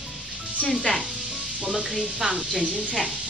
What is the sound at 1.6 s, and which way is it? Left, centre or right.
Speech, centre.